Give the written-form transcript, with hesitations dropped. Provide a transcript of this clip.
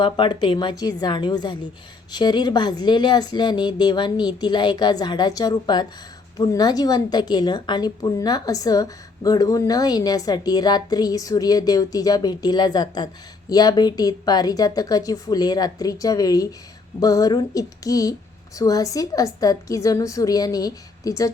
जीवापाड प्रेमाची जाणीव झाली. शरीर भाजलेले असल्याने देवांनी तिला एका झाडाच्या रूपात पुन्हा जिवंत केलं आणि पुन्हा असं घडवून न येण्यासाठी रात्री सूर्यदेव तिच्या भेटीला जातात. या भेटीत पारिजातकाची फुले रात्रीच्या वेळी बहरून इतकी सुवासिक असतात की जणू सूर्याने तिचं.